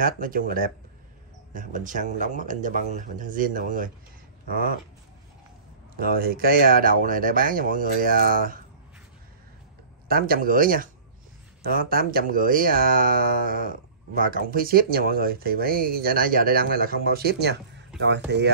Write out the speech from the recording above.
Hết, nói chung là đẹp. Nè, bình xăng đóng made in Japan nè, bình xăng zin nè mọi người. Đó. Rồi thì cái đầu này để bán cho mọi người 850 nha. Đó, 850 và cộng phí ship nha mọi người. Thì mấy giải nãy giờ đây đăng này là không bao ship nha. Rồi thì.